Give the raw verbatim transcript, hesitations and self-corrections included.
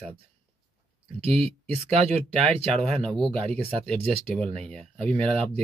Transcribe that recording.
साथ कि इसका जो टायर चारों है ना वो गाड़ी के साथ एडजस्टेबल नहीं है। अभी मेरा आप देख।